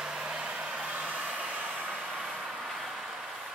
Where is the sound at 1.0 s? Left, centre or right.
Right.